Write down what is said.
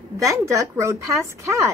Then Duck rode past Cat.